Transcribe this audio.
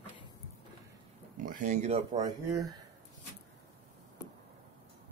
I'm gonna hang it up right here.